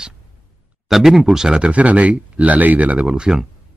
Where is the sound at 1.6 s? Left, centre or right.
Right.